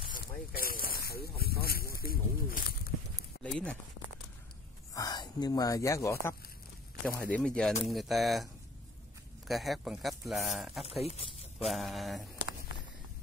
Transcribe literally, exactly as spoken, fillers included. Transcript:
Mấy cây này thử không có một tiếng mũ luôn. Lý nè. Nhưng mà giá gỗ thấp trong thời điểm bây giờ nên người ta khai thác bằng cách là áp khí và.